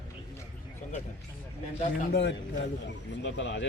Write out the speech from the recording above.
સંગઠન. મહેમદાવાદ તાલુકો. આજે.